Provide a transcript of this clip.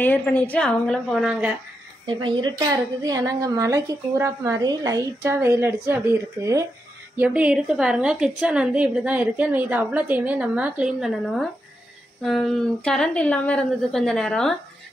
Prayer பண்ணிவிட்டு அவங்களும் போனாங்க. இப்போ இருட்டாக இருக்குது. ஏன்னா அங்கே மலைக்கு கூறாப்பு மாதிரி லைட்டாக வெயில் அடித்து அப்படி இருக்குது. எப்படி இருக்குது பாருங்கள். கிச்சன் வந்து இப்படி தான் இருக்குது. இது அவ்வளோத்தையுமே நம்ம க்ளீன் பண்ணணும். கரண்ட் இல்லாமல் இருந்தது கொஞ்ச நேரம்.